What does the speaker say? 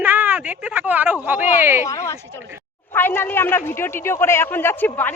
না, দেখতে থাকো, আরো হবে। আরো আছে, চলো। ফাইনালি আমরা ভিডিও টিডিও করে এখন যাচ্ছি বাড়ি।